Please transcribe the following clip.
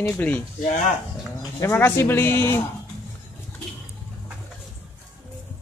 Ini beli. Ya. Terima kasih beli.